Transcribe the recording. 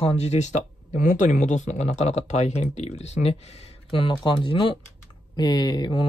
感じでした。で、元に戻すのがなかなか大変っていうですね。こんな感じの、もの。